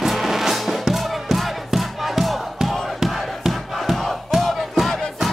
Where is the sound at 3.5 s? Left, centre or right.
Centre.